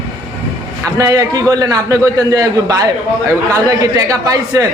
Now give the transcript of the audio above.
আপনি কি করলেন? আপনি কইতেন যে ভাই কালকে কি টাকা পাইছেন?